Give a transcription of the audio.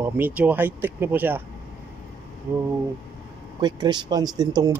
Medyo high-tech na po siya. So, quick response din tong.